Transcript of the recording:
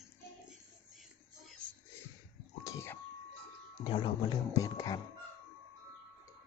โอเคครับ เดี๋ยวเรามาเริ่มแผนการ